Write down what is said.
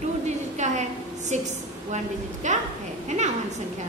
2 digit का है, 6 1 digit का है ना, 1 संख्या।